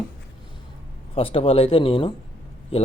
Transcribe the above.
First of all అయితే నేను ఇలా.